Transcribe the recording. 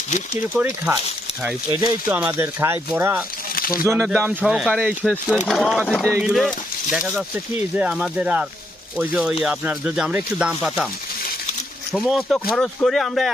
বিক্রি করে খাই। খাই। এটাই তো আমাদের খাই পড়া। জনের দাম সহকারে এই শেষ ওষুধপাতি যে এইগুলো দেখা যাচ্ছে কি যে আমাদের আর ওই যে ওই আপনার যদি আমরা একটু দাম পাতাম, সমস্ত খরচ করে আমরা।